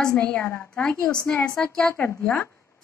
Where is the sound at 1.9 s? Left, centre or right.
Left.